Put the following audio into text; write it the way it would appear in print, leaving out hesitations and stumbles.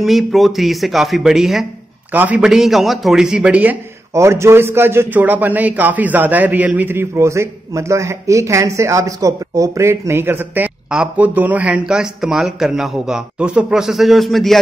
Realme Pro 3 से काफी बड़ी है, काफी बड़ी नहीं कहूंगा, थोड़ी सी बड़ी है। और जो इसका जो चौड़ापन है ये काफी ज्यादा है Realme 3 Pro से, मतलब एक हैंड से आप इसको ऑपरेट नहीं कर सकते हैं, आपको दोनों हैंड का इस्तेमाल करना होगा। दोस्तों प्रोसेसर जो इसमें दिया